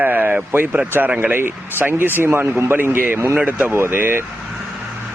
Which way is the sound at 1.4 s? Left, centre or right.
Right.